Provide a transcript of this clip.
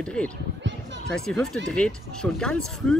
Gedreht. Das heißt, die Hüfte dreht schon ganz früh.